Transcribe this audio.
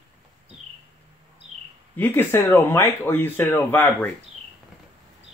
You can set it on mic or you set it on vibrate.